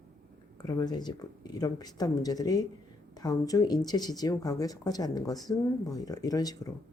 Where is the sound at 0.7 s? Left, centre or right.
Centre.